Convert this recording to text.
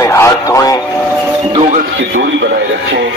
हाथ धोएं, 2 गज की दूरी बनाए रखें।